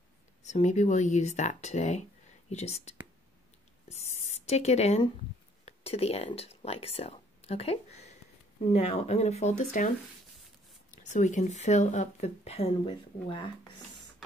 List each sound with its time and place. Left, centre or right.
0.4 s speech: left